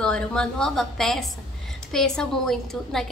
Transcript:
Agora, uma nova peça, pensa muito na